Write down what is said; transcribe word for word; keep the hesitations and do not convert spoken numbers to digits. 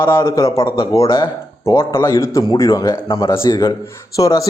இருக்கிற படத்தை கூட டோட்டலாக இழுத்து மூடிடுவாங்க நம்ம ரசிகர்கள். ஸோ ரசி.